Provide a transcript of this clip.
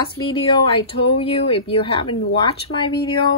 Last video I told you, if you haven't watched my video,